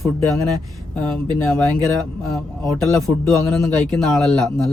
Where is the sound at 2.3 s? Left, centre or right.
Centre.